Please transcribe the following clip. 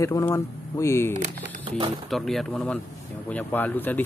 Teman-teman. Wih, si Thor dia teman-teman yang punya palu tadi.